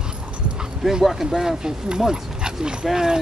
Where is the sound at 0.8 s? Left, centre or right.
Centre.